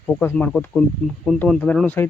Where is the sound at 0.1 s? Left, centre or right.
Centre.